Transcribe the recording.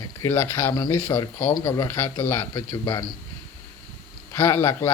คือราคามันไม่สอดคล้องกับราคาตลาดปัจจุบัน พระหลัก